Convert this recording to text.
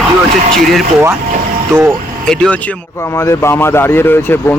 এটি হচ্ছে চিড়ের পোয়া। তো এটি হচ্ছে আমাদের বামা দাঁড়িয়ে রয়েছে।